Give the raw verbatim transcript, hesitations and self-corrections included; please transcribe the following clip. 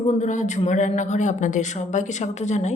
বন্ধুরা, ঝুমার রান্নাঘরে আপনাদের সবাইকে স্বাগত জানাই।